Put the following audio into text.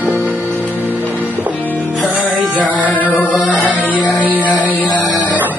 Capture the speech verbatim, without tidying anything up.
Ay, ay, ay, ay, ay, ay.